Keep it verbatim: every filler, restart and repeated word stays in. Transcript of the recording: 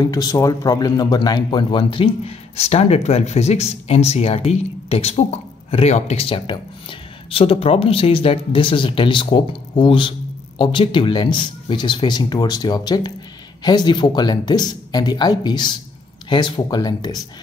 Going to solve problem number nine point one three, Standard twelve Physics, N C E R T textbook, Ray Optics chapter. So the problem says that this is a telescope whose objective lens, which is facing towards the object, has the focal length this, and the eyepiece has focal length this.